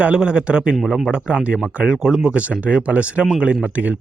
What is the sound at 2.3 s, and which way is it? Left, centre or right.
Speech, right.